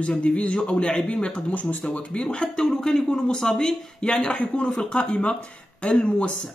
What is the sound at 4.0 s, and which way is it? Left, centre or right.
Speech, left.